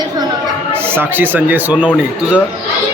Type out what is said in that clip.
साक्षी संजय सोनवणे. तुझं?